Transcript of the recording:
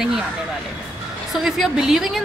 नहीं आने वाले। So if you are believing in